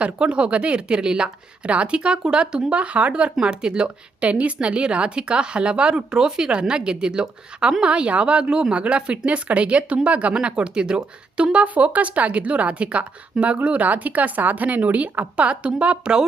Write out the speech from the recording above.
ಕರ್ಕೊಂಡು ಹೋಗೋದೇ ಇರ್ತಿರ್ಲಿಲ್ಲ. ರಾಧಿಕಾ ಕೂಡ ತುಂಬಾ ಹಾರ್ಡ್ ವರ್ಕ್ ಮಾಡ್ತಿದ್ಲು. ಟೆನ್ನಿಸ್ನಲ್ಲಿ ರಾಧಿಕಾ ಹಲವಾರು ಟ್ರೋಫಿಗಳನ್ನ ಗೆದ್ದಿದ್ಲು. ಅಮ್ಮ ಯಾವಾಗಲೂ ಮಗಳ ಫಿಟ್ನೆಸ್ ಕಡೆಗೆ ತುಂಬಾ ಗಮನ ಕೊಡ್ತಿದ್ರು. ತುಂಬಾ ಫೋಕಸ್ಡ್ ಆಗಿದ್ಲು ರಾಧಿಕಾ. ಮಗಳು ರಾಧಿಕಾ ಸಾಧನೆ ನೋಡಿ ಅಪ್ಪ ತುಂಬಾ ಪ್ರೌಡ್.